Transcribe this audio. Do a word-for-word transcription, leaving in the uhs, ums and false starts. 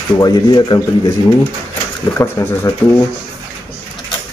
So wire dia akan pergi kat sini. Lepaskan satu-satu.